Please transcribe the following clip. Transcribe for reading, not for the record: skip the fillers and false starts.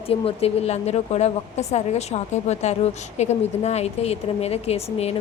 సత్యమూర్తి వీళ్ళందరూ కూడా ఒక్కసారిగా షాక్ అయిపోతారు. ఇక మిథున అయితే ఇతని మీద కేసు నేను.